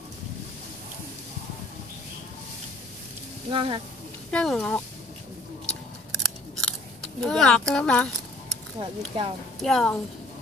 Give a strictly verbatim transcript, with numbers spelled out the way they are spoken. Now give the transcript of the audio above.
Ngon hả? Nó ngọt. Nó ngọt nữa mà. Ngọt giòn. Giòn.